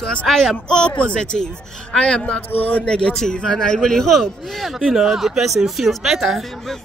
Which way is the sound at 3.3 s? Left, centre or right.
Centre.